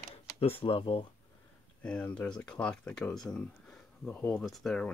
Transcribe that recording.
This level, and there's a clock that goes in the hole that's there.